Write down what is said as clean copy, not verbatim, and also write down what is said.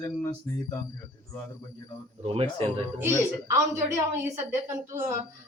ಸ್ನೇಹಿತ ಅಂತ ಹೇಳ್ತಿದ್ರು, ಅದ್ರ ಬಗ್ಗೆ ಏನಾದ್ರು? Roommates ಏನ್ರ ಇದ್ರ? ಇಲ್ಲ, ಅವನ ಜೋಡಿ ಅವ ಈ ಸದ್ಯಕ್ಕಂತೂ.